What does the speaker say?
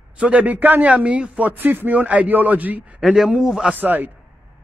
So dɛn bin kam nia mi fɔ tif mi yon ideology ɛn dɛn muv aside.